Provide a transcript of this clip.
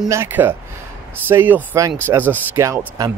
Knacker. Say your thanks as a scout and